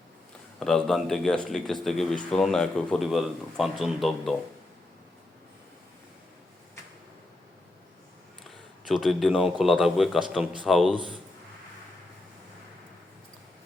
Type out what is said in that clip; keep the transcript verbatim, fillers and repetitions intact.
রাজধানীতে gas leakage থেকে বিস্ফোরণ, একই পরিবারের পাঁচজন দগ্ধ। ছুটির দিনেও খোলা থাকবে কাস্টমস হাউস।